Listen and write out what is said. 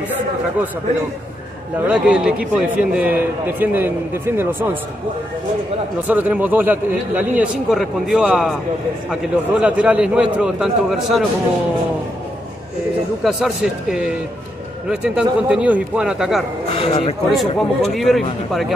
Otra cosa, pero la verdad que el equipo defiende los 11. Nosotros tenemos dos, la línea de 5 respondió a que los dos laterales nuestros, tanto Bersano como Lucas Arce, no estén tan contenidos y puedan atacar. Por eso jugamos con líbero y para que